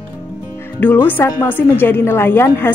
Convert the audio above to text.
Dulu saat masih menjadi nelayan,